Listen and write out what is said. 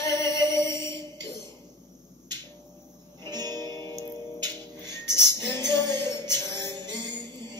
I do to spend a little time in.